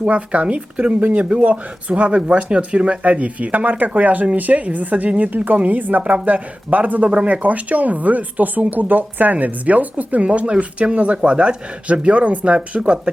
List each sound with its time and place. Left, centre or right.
0.0 s a woman's voice: right